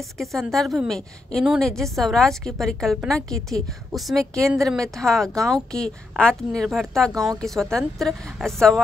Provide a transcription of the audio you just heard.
के संदर्भ में इन्होंने जिस स्वराज की परिकल्पना की थी उसमें केंद्र में था गांव की आत्मनिर्भरता, गांव की स्वतंत्र।